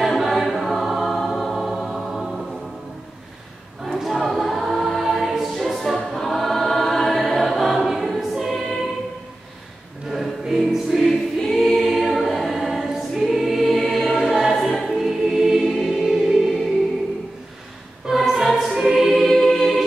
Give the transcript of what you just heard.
Am I wrong? Aren't our lives just a part of our music? The things we feel as real as it be. What's that screech?